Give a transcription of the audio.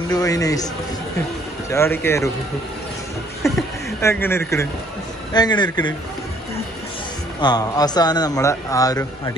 പോയി നൈസ് ചാടി കയറും. എങ്ങനെ ഇരിക്കണ്, എങ്ങനെ ഇരിക്കണ്? ആ അവസാനം നമ്മളെ ആ ഒരു അടി.